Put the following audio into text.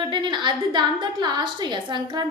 నేను అది దాంతో లాస్ట్ ఇక సంక్రాంతి.